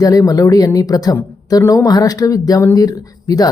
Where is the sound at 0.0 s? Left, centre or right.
Left.